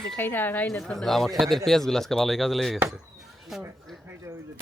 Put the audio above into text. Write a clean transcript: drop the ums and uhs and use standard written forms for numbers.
আমার ক্ষেতের পেঁয়াজগুলো আজকে ভালোই কাজে লেগে গেছে।